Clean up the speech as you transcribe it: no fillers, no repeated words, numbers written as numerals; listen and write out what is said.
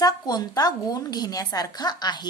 कोणता गुण घेण्यासारखा आहे?